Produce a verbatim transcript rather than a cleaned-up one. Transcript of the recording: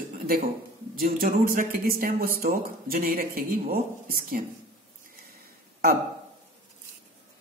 देखो जो जो रूट्स रखेगी स्टेम वो स्टॉक, जो नहीं रखेगी वो स्कियन। अब।